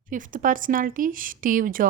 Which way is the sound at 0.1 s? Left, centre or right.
Right.